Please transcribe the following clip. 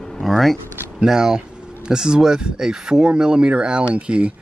All right, now this is with a 4mm Allen key.